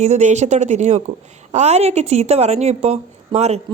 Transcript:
ഇത് ദേഷ്യത്തോടെ തിരിഞ്ഞു നോക്കൂ. ആരെയൊക്കെ ചീത്ത പറഞ്ഞു ഇപ്പോൾ? മാറ്.